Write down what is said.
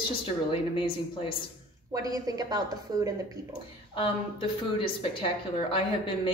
It's just a really an amazing place. What do you think about the food and the people? The food is spectacular. I have been